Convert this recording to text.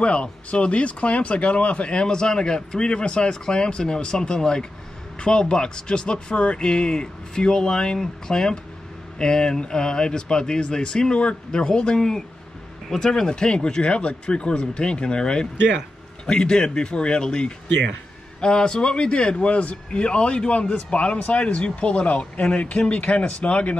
Well, so these clamps, I got them off of Amazon. I got 3 different size clamps and it was something like 12 bucks. Just look for a fuel line clamp, and I just bought these. They seem to work. They're holding whatever in the tank, which you have like 3/4 of a tank in there, right? Yeah. Well, you did before we had a leak. Yeah. So what we did was, all you do on this bottom side is you pull it out, and it can be kind of snug, and